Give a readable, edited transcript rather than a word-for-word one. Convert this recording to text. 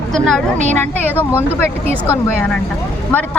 చెప్తున్నాడు నేనంటే ఏదో మందు పెట్టి తీసుకొని పోయానంట. మరి.